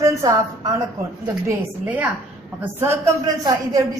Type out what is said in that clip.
Of ஆன cone இந்த base இல்லையா? அப்ப சர்க்கம்ஃபரன்ஸ் இது எப்படி?